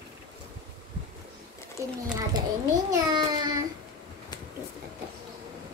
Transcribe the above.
Ini ada ininya.